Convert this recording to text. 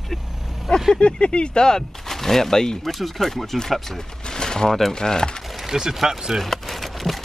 He's done. Yeah, bye. Which one's Coke and which one's Pepsi? Oh, I don't care. This is Pepsi.